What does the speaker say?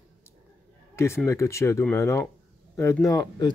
كيف ما كتشاهدوا معنا عندنا.